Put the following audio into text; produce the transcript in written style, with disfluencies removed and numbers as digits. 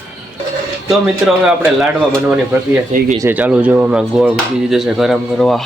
તો મિત્રો, હવે આપણે લાડવા બનવાની પ્રક્રિયા થઈ ગઈ છે ચાલુ. જો, અમે ગોળ મૂકી દીધો છે ગરમ કરવા.